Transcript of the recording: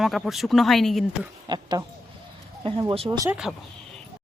কাপড় শুকনো হয়নি কিন্তু একটাও। এখানে বসে বসে খাবো।